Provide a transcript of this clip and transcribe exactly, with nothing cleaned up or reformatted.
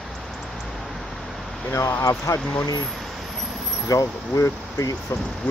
You know, I've had money because I've worked, be it from